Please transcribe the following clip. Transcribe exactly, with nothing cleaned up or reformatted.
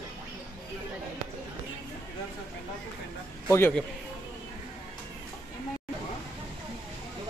Okay okay.